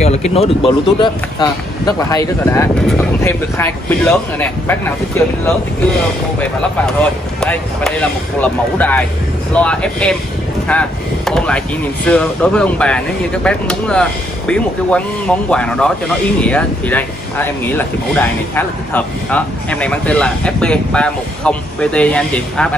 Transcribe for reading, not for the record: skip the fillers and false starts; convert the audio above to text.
Là kết nối được Bluetooth đó, rất là hay, rất là đã. Còn thêm được hai cục pin lớn nữa nè, bác nào thích chơi pin lớn thì cứ mua về và lắp vào thôi. Đây, và đây là một là mẫu đài loa FM ha, ôn lại kỷ niệm xưa đối với ông bà. Nếu như các bác muốn biến một cái món quà nào đó cho nó ý nghĩa thì đây, em nghĩ là cái mẫu đài này khá là thích hợp đó. Em này mang tên là FB310BT nha anh chị.